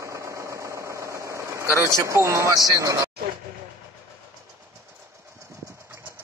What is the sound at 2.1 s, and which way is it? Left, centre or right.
Speech, right.